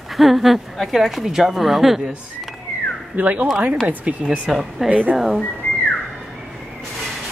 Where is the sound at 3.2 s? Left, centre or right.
Right.